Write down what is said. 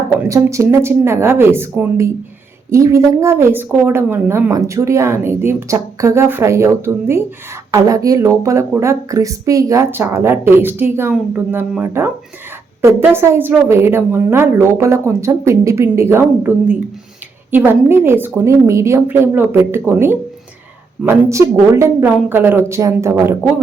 కొంచెం చిన్న చిన్నగా వేసుకోండి. ఈ విధంగా వేసుకోవడం వలన మంచూరియా అనేది చక్కగా ఫ్రై అవుతుంది. అలాగే లోపల కూడా క్రిస్పీగా చాలా టేస్టీగా ఉంటుందన్నమాట. పెద్ద సైజులో వేయడం వలన లోపల కొంచెం పిండి పిండిగా ఉంటుంది. ఇవన్నీ వేసుకొని మీడియం ఫ్లేమ్లో పెట్టుకొని మంచి golden brown colour వచ్చేంత వరకు.